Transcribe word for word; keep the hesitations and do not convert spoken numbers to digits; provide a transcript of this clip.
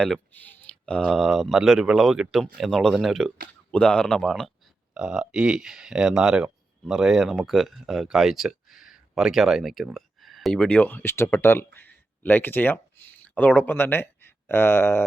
ആയാലും നല്ലൊരു വിളവ് കിട്ടും എന്നുള്ളതിനൊരു ഉദാഹരണമാണ് ഈ നാരകം നിറയെ നമുക്ക് കായ്ച്ച് പറിക്കാറായി നിൽക്കുന്നത്. ഈ വീഡിയോ ഇഷ്ടപ്പെട്ടാൽ ലൈക്ക് ചെയ്യാം. അതോടൊപ്പം തന്നെ.